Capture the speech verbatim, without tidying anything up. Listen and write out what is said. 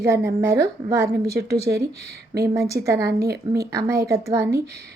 నమ్మారో వారిని మీ చుట్టూ చేరి మీ మంచితనాన్ని, మీ అమాయకత్వాన్ని.